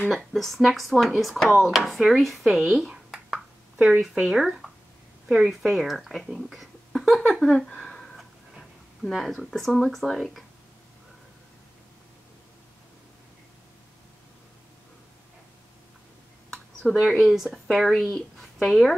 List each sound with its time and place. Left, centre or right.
0.1 s a woman's voice: centre
7.3 s a sound: centre
8.2 s speech: centre
16.9 s speech: centre
17.2 s a woman's voice: centre